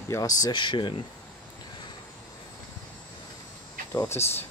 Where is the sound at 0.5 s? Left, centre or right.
Left.